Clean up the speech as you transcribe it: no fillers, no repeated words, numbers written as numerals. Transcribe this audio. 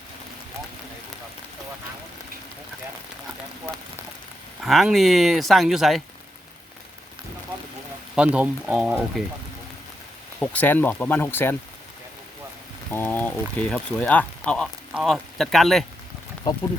แต่ว่าหางมัน 600,000 600,000 กว่า หางนี่สร้างอยู่ไส นครปฐมครับ คอนถมอ๋อโอเค600,000บ่ประมาณ600,000 แสนกว่า อ๋อโอเคครับสวยอ่ะเอาจัดการเลย ขอบคุณ